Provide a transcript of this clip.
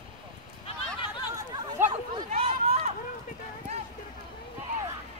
Bora, Bruno!